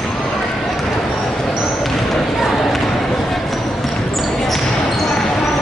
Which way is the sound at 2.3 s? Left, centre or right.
Centre.